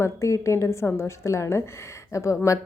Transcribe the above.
മത്തി കിട്ടിയതിന്റെ ഒരു സന്തോഷത്തിലാണ്. അപ്പോൾ മത്തി.